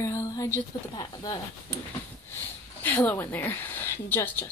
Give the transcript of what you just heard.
I just put the pillow in there. Just.